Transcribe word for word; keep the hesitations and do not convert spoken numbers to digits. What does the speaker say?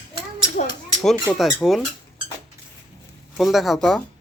ফুল কোথায়? ফুল, ফুল দেখাও তো।